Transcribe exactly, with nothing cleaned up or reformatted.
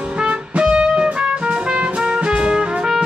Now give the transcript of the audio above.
(no speech)